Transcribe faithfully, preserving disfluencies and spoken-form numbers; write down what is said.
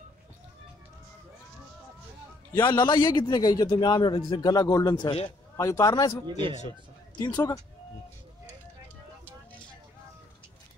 यार लाला ये कितने का है जो दरमियान में जिसे गला गोल्डन से है? हाँ उतारना है इसको। तीन सौ। तीन सौ का।